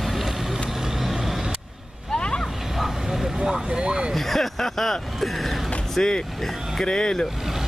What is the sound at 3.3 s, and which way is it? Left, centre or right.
Vehicle, right.